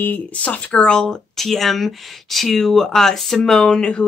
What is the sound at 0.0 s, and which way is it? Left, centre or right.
Speech, left.